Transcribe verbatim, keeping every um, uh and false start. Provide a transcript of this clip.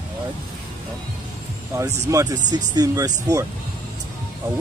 All right. Uh, this is Matthew sixteen verse four. A